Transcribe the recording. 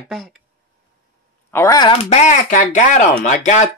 Back. All right, I'm back. I got them. I got